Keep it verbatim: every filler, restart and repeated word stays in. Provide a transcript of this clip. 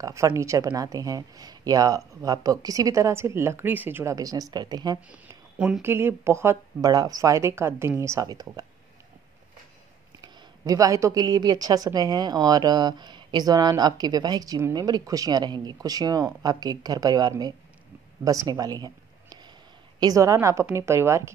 का फर्नीचर बनाते हैं या आप किसी भी तरह से लकड़ी से जुड़ा बिजनेस करते हैं, उनके लिए बहुत बड़ा फ़ायदे का दिन ये साबित होगा। विवाहितों के लिए भी अच्छा समय है और इस दौरान आपके वैवाहिक जीवन में बड़ी खुशियां रहेंगी। खुशियां आपके घर परिवार में बसने वाली हैं। इस दौरान आप अपने परिवार की।